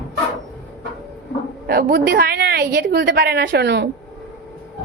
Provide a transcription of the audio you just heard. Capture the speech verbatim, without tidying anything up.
বুদ্ধি হয় না, গেট খুলতে পারে না সোনু।